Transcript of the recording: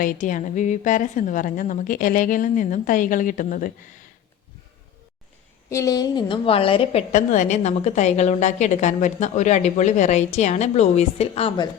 വെറൈറ്റിയാണ്. വിവിപാരസ് എന്ന് പറഞ്ഞാൽ നമുക്ക് ഇലകളിൽ നിന്നും തൈകൾ കിട്ടുന്നത്. ഇലയിൽ നിന്നും വളരെ പെട്ടെന്ന് തന്നെ നമുക്ക് തൈകൾ ഉണ്ടാക്കിയെടുക്കാൻ പറ്റുന്ന ഒരു അടിപൊളി വെറൈറ്റിയാണ് ബ്ലൂ വിസിൽ ആമ്പൽ.